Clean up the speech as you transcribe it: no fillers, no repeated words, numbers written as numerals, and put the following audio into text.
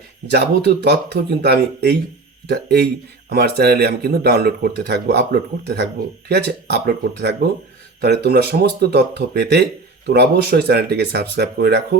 যাবতীয় তথ্য কিন্তু আমি এই আমার চ্যানেলে আমি কিন্তু ডাউনলোড করতে থাকবো, আপলোড করতে থাকবো, ঠিক আছে, আপলোড করতে থাকবো। তাহলে তোমরা সমস্ত তথ্য পেতে তোমরা অবশ্যই চ্যানেলটিকে সাবস্ক্রাইব করে রাখো।